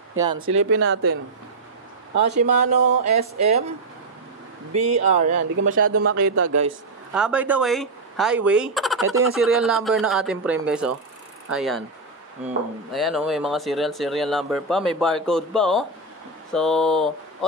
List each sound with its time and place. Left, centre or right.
0.2 s speech: centre
0.7 s speech: right
2.2 s speech: right
5.0 s speech: right
5.6 s speech: right
7.2 s speech: centre
12.9 s speech: centre